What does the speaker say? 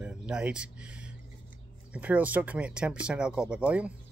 Night. Imperial Stout coming at 10% alcohol by volume.